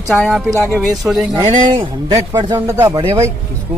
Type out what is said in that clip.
चाय यहाँ पिला के वेस्ट हो जाएगा। नहीं नहीं, 100% होता बड़े भाई, किसको।